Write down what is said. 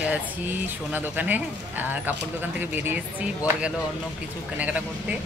আছি সোনা দোকানে, আর কাপড় দোকান থেকে বেরিয়ে এসেছি। বর গেল অন্য কিছু কেনাকাটা করতে।